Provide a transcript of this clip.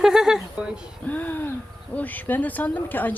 Oş, ben de sandım ki acı.